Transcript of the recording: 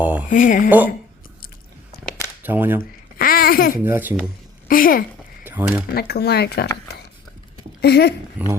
어? 장원영. 아, 삼촌 여자친구. 장원영. 나 그 말 할 줄 알았다.